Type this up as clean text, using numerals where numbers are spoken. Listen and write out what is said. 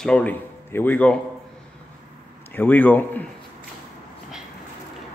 Slowly. Here we go. Here we go.